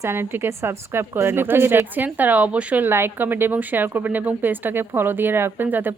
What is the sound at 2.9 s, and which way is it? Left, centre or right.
Speech, right.